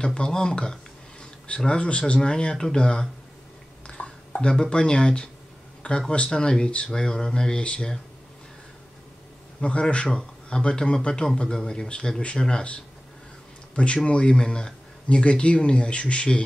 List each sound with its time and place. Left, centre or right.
0.0 s a man's voice: centre
4.0 s a sound: left
4.4 s a man's voice: centre
9.6 s a man's voice: left
14.0 s speech: left